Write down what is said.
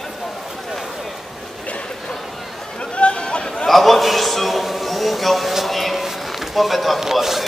락원 주짓수 구경호님 6번 매트 앞으로 와주세요.